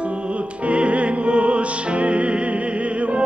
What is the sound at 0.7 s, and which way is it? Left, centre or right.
Music, right.